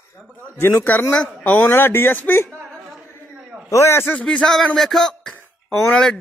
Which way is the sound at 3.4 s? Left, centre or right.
Centre.